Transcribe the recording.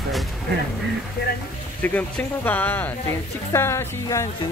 지금 친구가 지금 식사 시간.